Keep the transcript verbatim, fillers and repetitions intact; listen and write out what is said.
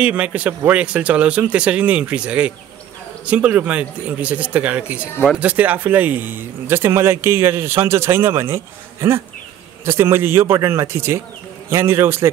Microsoft word Excel चलाउँछौँ त्यसरी नै इन्ट्री छ क्या। सिम्पल रूपमा इन्ट्री छ, त्यस्तो गाह्रो केही छैन। जस्तै आफूलाई, जस्तै मलाई केही गरेर सन्चो छैन भने होइन, जस्तै मैले यो बटनमा थिचेँ, यहाँनिर उसलाई।